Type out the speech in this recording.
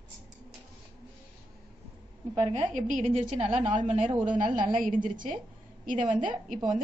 பாருங்க எப்படி இடிஞ்சிருச்சு. நல்லா 4 மணி நேரம் ஒரு நாள் நல்லா இடிஞ்சிருச்சு. இதை வந்து இப்போ வந்து